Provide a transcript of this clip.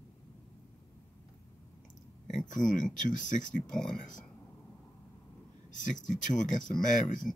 Including two 60-pointers. 62 against the Mavericks in